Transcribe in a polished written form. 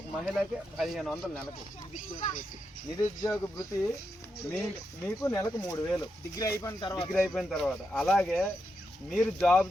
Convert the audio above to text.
మహిళకి 1500 నెలకు. నిరుద్యోగ భృతి మీకు నెలకు 3000 డిగ్రీ అయిపోయిన తర్వాత. డిగ్రీ అయిపోయిన తర్వాత. అలాగే మీరు జాబ్.